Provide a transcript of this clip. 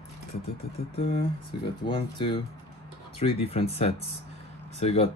So we got 1, 2, 3 different sets. So you got